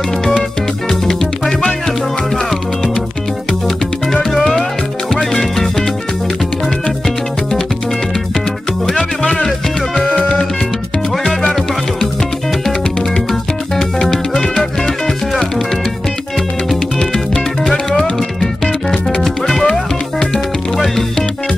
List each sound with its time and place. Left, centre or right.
0.8 s music: centre
3.6 s music: centre
14.3 s music: left
14.6 s music: centre
19.2 s music: centre
19.6 s music: centre